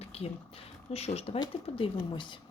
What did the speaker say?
Ну що ж, давайте подивимось.